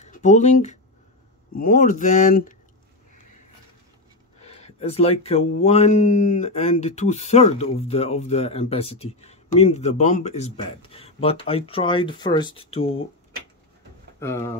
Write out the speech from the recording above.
Pulling more than, it's like 1 2/3 of the ampacity, means the pump is bad. But I tried first to